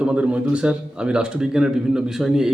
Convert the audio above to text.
তোমাদের মইদুল স্যার। আমি রাষ্ট্রবিজ্ঞানের বিভিন্ন বিষয় নিয়ে।